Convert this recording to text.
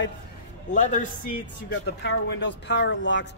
Leather seats, you got the power windows, power locks.